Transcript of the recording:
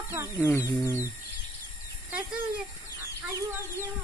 Угу. Они.